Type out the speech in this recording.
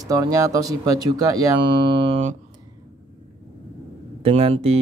Resistornya Toshiba juga yang dengan